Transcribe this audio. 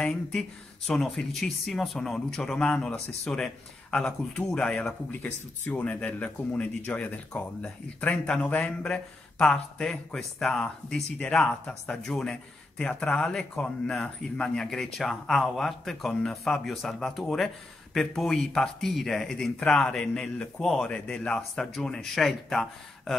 Sono felicissimo, sono Lucio Romano, l'assessore alla cultura e alla pubblica istruzione del Comune di Gioia del Colle. Il 30 novembre parte questa desiderata stagione teatrale con il Magna Grecia Award, con Fabio Salvatore, per poi partire ed entrare nel cuore della stagione scelta